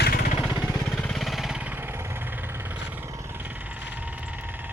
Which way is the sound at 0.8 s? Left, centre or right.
Centre.